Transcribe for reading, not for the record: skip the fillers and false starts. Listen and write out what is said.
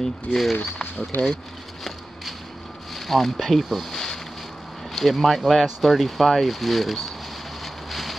Years, okay? On paper. It might last 35 years.